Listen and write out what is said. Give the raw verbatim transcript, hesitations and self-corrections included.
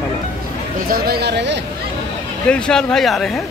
दिलशाद भाई कहाँ रह गए? दिलशाद भाई आ रहे हैं।